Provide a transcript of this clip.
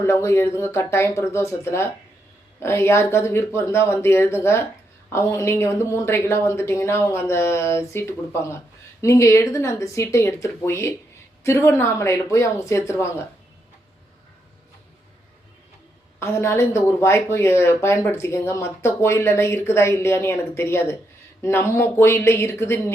உள்ளவங்க எழுதுங்க. கட்டாயம் பிரதோஷத்தில் யாருக்காவது விருப்பம் இருந்தால் வந்து எழுதுங்க. அவங்க நீங்கள் வந்து 3:30க்கெல்லாம் வந்துட்டிங்கன்னா அவங்க அந்த சீட்டு கொடுப்பாங்க. நீங்கள் எழுதுன அந்த சீட்டை எடுத்துகிட்டு போய் திருவண்ணாமலையில் போய் அவங்க சேர்த்துருவாங்க. அதனால் இந்த ஒரு வாய்ப்பை பயன்படுத்திக்கோங்க. மற்ற கோயிலெல்லாம் இருக்குதா இல்லையான்னு எனக்கு தெரியாது. நம்ம கோயிலில் இருக்குது.